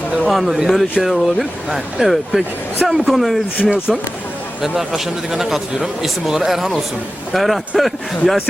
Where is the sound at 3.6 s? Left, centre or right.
Left.